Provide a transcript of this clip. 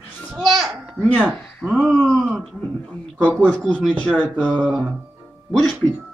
Не. Не. Какой вкусный чай-то. Будешь пить?